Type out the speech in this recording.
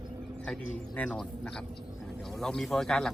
ใช้ดีแน่นอนนะครับเดี๋ยวเรามีบริการหลัง